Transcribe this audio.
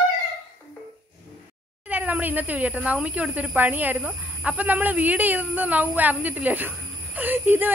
ഇതായിരുന്നു നമ്മുടെ ഇന്നത്തെ വീഡിയോ കേട്ടോ. നവമിക്ക് കൊടുത്തൊരു പണിയായിരുന്നു. അപ്പം നമ്മൾ വീട് ചെയ്തത് നവമി അറിഞ്ഞിട്ടില്ല കേട്ടോ. ഇത്.